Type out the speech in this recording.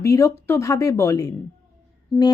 বিরক্তভাবে বলেন।